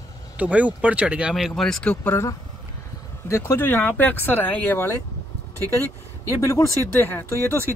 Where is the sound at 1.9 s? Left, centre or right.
Centre.